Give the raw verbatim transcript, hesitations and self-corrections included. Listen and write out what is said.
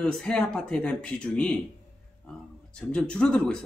새 아파트에 대한 비중이 어, 점점 줄어들고 있어요.